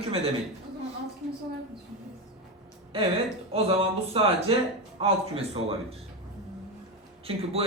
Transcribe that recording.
Küme demek. O zaman alt kümesi olarak mı düşüneceğiz? Evet, o zaman bu sadece alt kümesi olabilir. Çünkü bu